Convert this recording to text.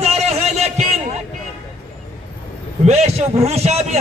हजारों है, लेकिन वेशभूषा भी।